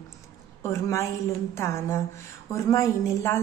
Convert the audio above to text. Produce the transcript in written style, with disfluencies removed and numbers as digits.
Ormai lontana, ormai nell'alto.